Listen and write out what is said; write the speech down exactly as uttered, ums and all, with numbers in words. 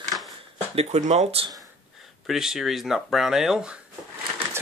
Liquid malt, British Series Nut Brown Ale.